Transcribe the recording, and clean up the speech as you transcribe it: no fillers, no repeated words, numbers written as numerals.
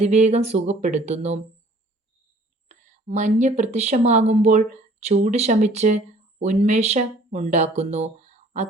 അതിവേഗം സുഖപ്പെടുത്തുന്നു. മഞ്ഞ് പ്രത്യക്ഷമാകുമ്പോൾ ചൂട് ശമിച്ച് ഉന്മേഷമുണ്ടാക്കുന്നു.